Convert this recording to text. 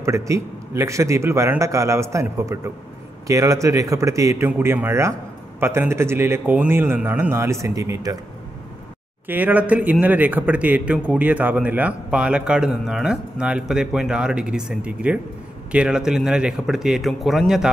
രേഖപ്പെടുത്തി. ലക്ഷദ്വീപിൽ വരണ്ട കാലാവസ്ഥ അനുഭവപ്പെട്ടു. കേരളത്തിൽ രേഖപ്പെടുത്തിയ ഏറ്റവും കൂടിയ മഴ പത്തനംതിട്ട ജില്ലയിലെ കോന്നിയിൽ നിന്നാണ് 4 സെന്റിമീറ്റർ. കേരളത്തിൽ ഇന്നലെ രേഖപ്പെടുത്തിയ ഏറ്റവും കൂടിയ താപനില പാലക്കാട് നിന്നാണ് 40.6 ഡിഗ്രി സെന്റിഗ്രേഡ്. കേരളത്തിൽ ഇന്നലെ രേഖപ്പെടുത്തിയ ഏറ്റവും കുറഞ്ഞ